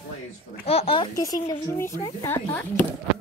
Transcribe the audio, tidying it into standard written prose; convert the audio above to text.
Uh-oh, kissing the viewers, man. Uh-uh.